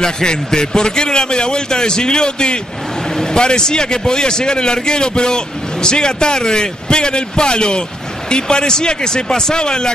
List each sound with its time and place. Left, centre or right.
0.0 s a man's voice: left